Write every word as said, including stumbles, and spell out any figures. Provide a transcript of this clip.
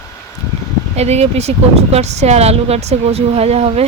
এদিকে পিসি কচু কাটছে আর আলু কাটছে, কচু ভাজা হবে।